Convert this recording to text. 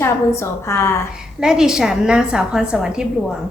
ชาบุญโสภา และดิฉันนางสาวพรสวรรค์ทิพย์หลวง